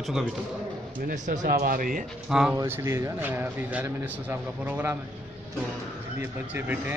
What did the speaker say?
बच्चों का अभी तक? मिनिस्टर साहब आ रही है। हाँ। तो इसलिए जो है ना, अभी ज़ाहिर मिनिस्टर साहब का प्रोग्राम है, तो इसलिए बच्चे बैठे हैं।